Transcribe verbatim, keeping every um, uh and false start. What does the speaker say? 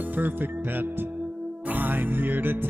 Perfect pet. I'm here to